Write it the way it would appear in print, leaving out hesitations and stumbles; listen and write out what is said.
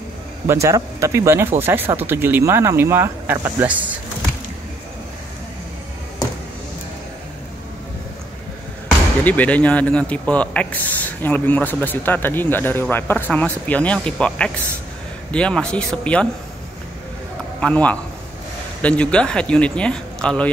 Ban serep, tapi bannya full size 175 65 R14. Jadi bedanya dengan tipe X yang lebih murah 11 juta tadi nggak ada rear wiper, sama spionnya yang tipe X dia masih spion manual. Dan juga head unitnya kalau